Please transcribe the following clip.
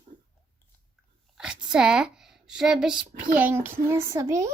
Chcę, żebyś pięknie sobie